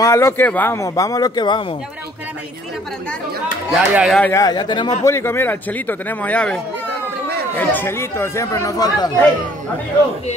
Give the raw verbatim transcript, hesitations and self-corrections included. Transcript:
A lo que vamos, vamos a lo que vamos. Ya voy a buscar la medicina para andar. Ya, ya, ya, ya, ya tenemos público, mira, el chelito tenemos allá, ve. El chelito siempre nos falta.